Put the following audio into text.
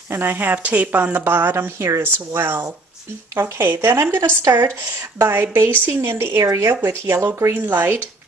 And I have tape on the bottom here as well. Okay, then I'm going to start by basing in the area with yellow-green light.